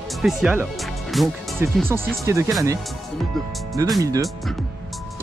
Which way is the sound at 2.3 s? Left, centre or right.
Right.